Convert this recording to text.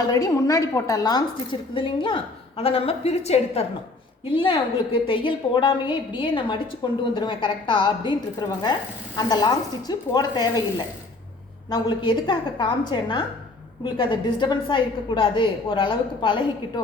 Already முன்னாடி போட்ட long stitch இருக்குது இல்லைங்களா, அதை நம்ம பிரித்து எடுத்துடணும். இல்லை உங்களுக்கு தையல் போடாமையே இப்படியே நான் மடித்து கொண்டு வந்துடுவேன் கரெக்டாக அப்படின்ட்டு இருக்கிறவங்க அந்த லாங் ஸ்டிச்சு போட தேவையில்லை. நான் உங்களுக்கு எதுக்காக காமிச்சேன்னா உங்களுக்கு அது டிஸ்டர்பன்ஸாக இருக்கக்கூடாது, ஓரளவுக்கு பழகிக்கிட்டோம்.